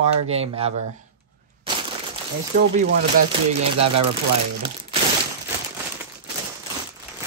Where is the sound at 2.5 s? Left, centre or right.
Right.